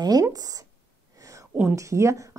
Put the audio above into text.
1 und hier